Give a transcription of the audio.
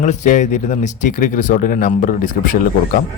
ഞങ്ങൾ സ്റ്റേ ചെയ്തിരുന്ന misty creek റിസോർട്ടിന്റെ number ഡിസ്ക്രിപ്ഷനിൽ കൊടുക്കാം.